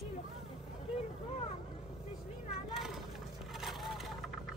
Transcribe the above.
تليفون مسجلين علي.